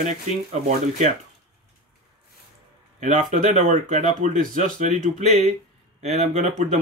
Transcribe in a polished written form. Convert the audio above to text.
Connecting a bottle cap. And after that, our catapult is just ready to play, and I'm gonna put the